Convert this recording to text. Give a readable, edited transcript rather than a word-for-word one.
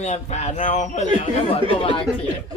แม่นป่าเน่าเพิ่นแล้วก็บอกก็วางสิ